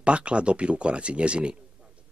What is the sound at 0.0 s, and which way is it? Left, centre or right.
Speech, right.